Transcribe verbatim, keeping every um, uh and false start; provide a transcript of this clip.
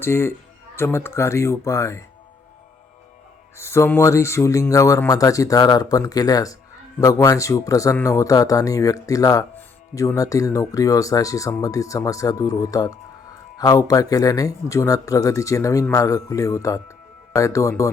चे चमत्कारी उपाय. सोमवारी शिवलिंगावर मधाची धार अर्पण केल्यास भगवान शिव प्रसन्न होतात आणि व्यक्तीला जीवनातील नोकरी, व्यवसायाशी संबंधित समस्या दूर होतात. हा उपाय केल्याने जीवनात प्रगतीचे नवीन मार्ग खुले होतात. उपाय दोन.